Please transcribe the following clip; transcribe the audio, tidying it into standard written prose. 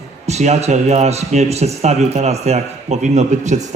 Przyjaciel Jaś mnie przedstawił teraz tak, jak powinno być przedstawione.